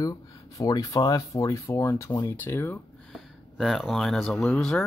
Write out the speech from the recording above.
45, 44, and 22. That line is a loser.